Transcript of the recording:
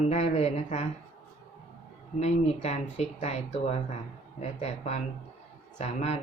ได้เลยนะคะ ไม่มีการฟิกตายตัวค่ะ แล้วแต่ความ สามารถ